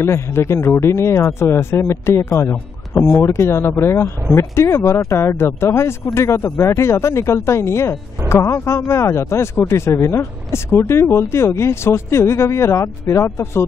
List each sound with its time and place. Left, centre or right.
0.0 s speech: left